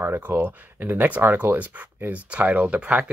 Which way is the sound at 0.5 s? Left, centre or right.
Right.